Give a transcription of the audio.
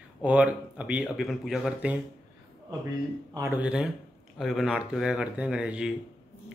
और अभी अभी अपन पूजा करते हैं। अभी 8 बज रहे हैं, अभी अपन आरती वगैरह करते हैं गणेश जी।